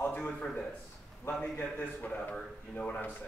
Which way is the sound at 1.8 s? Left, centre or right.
Left.